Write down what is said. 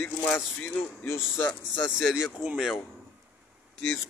Trigo mais fino e o saciaria com mel, que.